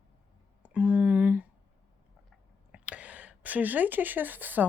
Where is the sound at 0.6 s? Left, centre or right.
Right.